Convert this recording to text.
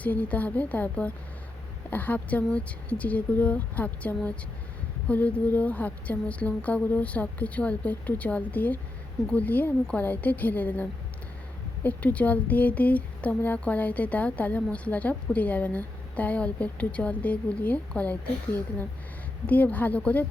নিতে হবে। তারপর হাফ চামচ জিরে গুঁড়ো, হাফ চামচ হলুদ গুঁড়ো, হাফ চামচ লঙ্কা গুঁড়ো, সব কিছু অল্প একটু জল দিয়ে গুলিয়ে আমি কড়াইতে ঢেলে দিলাম। একটু জল দিয়ে দিই তোমরা কড়াইতে দাও, তাহলে মশলাটা পুড়ে যাবে না, তাই অল্প একটু জল দিয়ে গুলিয়ে কড়াইতে দিয়ে দিলাম। দিয়ে ভালো করে।